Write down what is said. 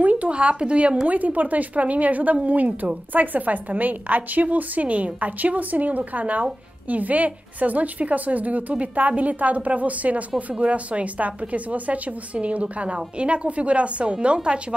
Muito rápido e é muito importante pra mim, me ajuda muito. Sabe o que você faz também? Ativa o sininho. Ativa o sininho do canal e vê se as notificações do YouTube tá habilitado pra você nas configurações, tá? Porque se você ativa o sininho do canal e na configuração não tá ativado